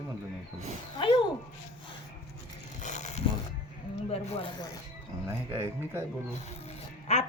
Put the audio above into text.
म्हणलं नाही बोलू. अयो. बोल. बरं, बोला बोला. नाही काय, मी काय बोलू? आता.